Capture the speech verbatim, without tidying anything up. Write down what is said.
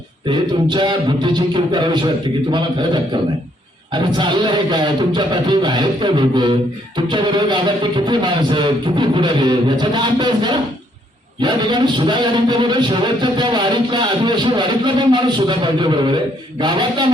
तर हे तुमच्या बुद्धीची कीव करावीशी वाटते की तुम्हाला खरंच अक्कल नाही. आणि चाललंय काय? तुमच्या पाठी आहेत का लोक? तुमच्या बरोबर गावातले किती माणसं आहेत, किती पुढारी आहेत, याचा काय अभ्यास करा. या ठिकाणी सुधा गाडींच्या बरोबर शेवटच्या त्या वाडीतला, आदिवासी वाडीतला पण माणूस सुद्धा पाहिजे, बरोबर आहे गावातला.